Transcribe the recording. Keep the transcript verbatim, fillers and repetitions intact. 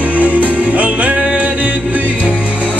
Let it be.